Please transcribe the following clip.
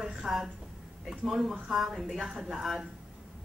אחד, אתמול ומחר הם ביחד לעד.